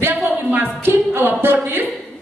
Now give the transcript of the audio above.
Therefore, we must keep our bodies.